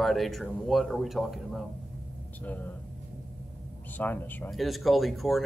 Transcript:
Right atrium. What are we talking about? It's a sinus, right? It is called the coronary.